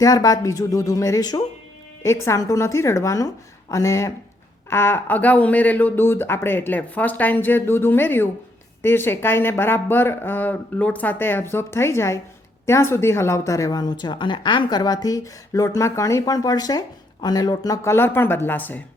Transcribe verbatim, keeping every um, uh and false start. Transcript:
ત્યારબાદ બીજું દૂધ ઉમેરીશું. એક સામટું નથી રેડવાનું. અને આ અગાઉ ઉમેરેલું દૂધ આપણે, એટલે ફર્સ્ટ ટાઈમ જે દૂધ ઉમેર્યું તે શેકાઈને બરાબર લોટ સાથે એબ્ઝોર્બ થઈ જાય ત્યાં સુધી હલાવતા રહેવાનું છે. અને આમ કરવાથી લોટમાં કણી પણ પડશે અને લોટનો કલર પણ બદલાશે.